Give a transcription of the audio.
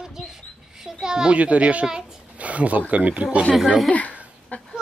Будет орешек. Лапками прикольно взял.